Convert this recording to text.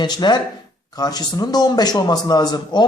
Gençler karşısının da 15 olması lazım.